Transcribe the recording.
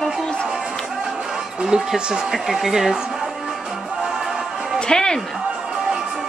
Vocals. Lucas 10.